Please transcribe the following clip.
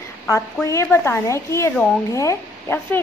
आपको ये बताना है कि ये रॉन्ग है या फिर।